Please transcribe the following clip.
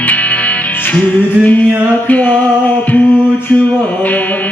Şu dünya kapıcı.